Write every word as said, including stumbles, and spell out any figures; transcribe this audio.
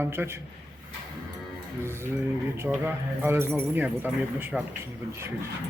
Włączać z wieczora, ale znowu nie, bo tam jedno światło się nie będzie świecić.